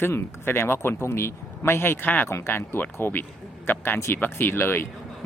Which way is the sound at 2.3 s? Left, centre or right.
Left.